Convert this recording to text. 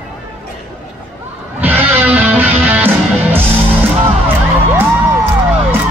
(no speech)